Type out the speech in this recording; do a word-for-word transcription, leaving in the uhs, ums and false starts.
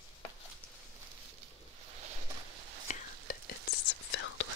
And it's filled with